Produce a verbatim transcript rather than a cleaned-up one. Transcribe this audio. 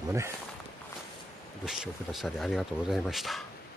もね、ご視聴くださりありがとうございました。